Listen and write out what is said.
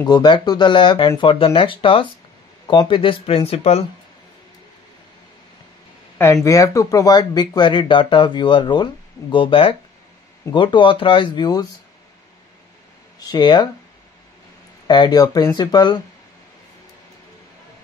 Go back to the lab, and for the next task, copy this principal, and we have to provide BigQuery data viewer role. Go back, go to authorize views, share, add your principal.